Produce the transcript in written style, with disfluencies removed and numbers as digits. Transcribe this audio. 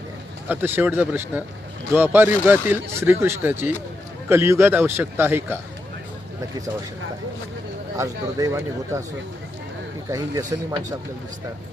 आता शेवटचा प्रश्न, द्वापार युगातील श्रीकृष्णाची कलियुगात आवश्यकता आहे का? नक्कीच आवश्यकता आहे. आज दुर्दैवाने होतं असं की काही व्यसनी माणसं आपल्याला दिसतात.